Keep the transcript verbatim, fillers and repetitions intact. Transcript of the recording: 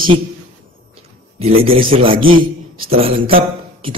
Dilegalisir lagi, setelah lengkap kita.